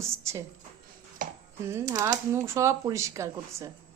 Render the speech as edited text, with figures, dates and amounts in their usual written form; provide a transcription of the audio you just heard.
মুছছে। হাত মুখ সব পরিষ্কার করছে।